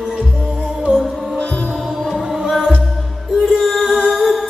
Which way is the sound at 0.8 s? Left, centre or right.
Centre.